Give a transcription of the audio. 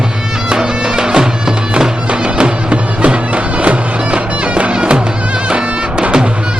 (no speech)